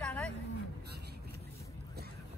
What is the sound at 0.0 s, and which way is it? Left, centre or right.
Vehicle, centre.